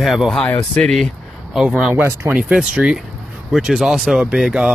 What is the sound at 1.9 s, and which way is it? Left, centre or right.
Speech, right.